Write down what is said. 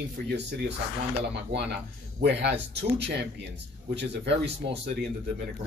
For your city of San Juan de la Maguana, where it has two champions, which is a very small city in the Dominican.